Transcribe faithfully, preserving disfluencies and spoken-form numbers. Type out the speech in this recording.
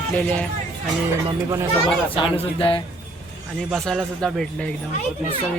भेटलेली आहे आणि मम्मी पण आहे सोबत, सानू सुद्धा आहे आणि बसायला सुद्धा भेटलं एकदम मस्त.